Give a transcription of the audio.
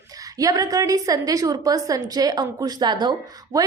या प्रकरणी संदेश उर्फ संजय अंकुश जाधव, वय